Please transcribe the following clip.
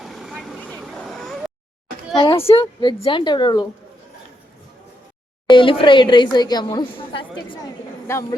വെജാണ്ട് ഇവിടെ ഉള്ളൂ. Fried rice കഴിക്കാൻ പോണു. നമ്മൾ.